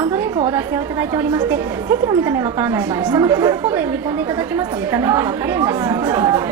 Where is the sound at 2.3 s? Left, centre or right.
Centre.